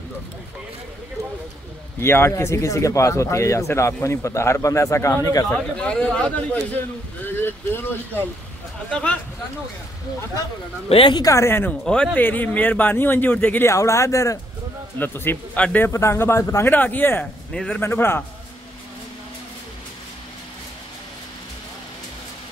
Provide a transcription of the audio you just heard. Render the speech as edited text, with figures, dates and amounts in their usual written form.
ये आर्ट किसी किसी के पास होती है यासिर, आपको नहीं पता, हर बंदा ऐसा काम नहीं कर सकता। ਇਹ ਕੀ ਕਰ ਰਿਹਾ ਇਹਨੂੰ? ਓਏ ਤੇਰੀ ਮਿਹਰਬਾਨੀ, ਉਂਝ ਉੱਡ ਜਾਏਗੀ। ਲਿਆ ਉਡਾ ਇੱਧਰ। ਲੋ ਤੁਸੀਂ ਅੱਡੇ ਪਤੰਗਬਾਜ਼, ਪਤੰਗ ਉਡਾ ਕੀ ਹੈ? ਨਹੀਂ, ਇੱਧਰ ਮੈਨੂੰ ਫੜਾ।